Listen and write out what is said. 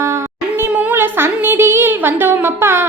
கன்னி மூல சந்நிதியில் வந்தோமப்பா.